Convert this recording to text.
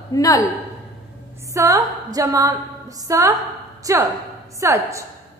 नल। स जमा स च सच।